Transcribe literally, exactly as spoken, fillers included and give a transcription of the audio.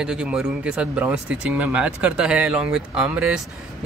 जो कि मरून के साथ ब्राउन स्टिचिंग में मैच करता है along with armrest.